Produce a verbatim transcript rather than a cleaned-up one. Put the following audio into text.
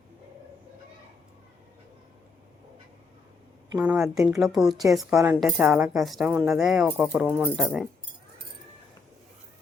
మనం అద్దింట్లో పూజ చేసుకోవాలంటే చాలా కష్టం. ఉన్నదే ఒక్కొక్క రూమ్ ఉంటుంది.